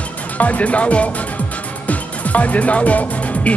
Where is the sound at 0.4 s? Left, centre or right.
Left.